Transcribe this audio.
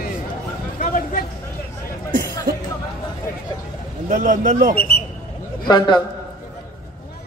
अंदर लो, अंदर लो। सेंटर।